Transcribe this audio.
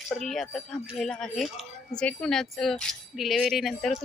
Properly आता थांबलेला आहे. जे कुणाचं डिलेवरीनंतर.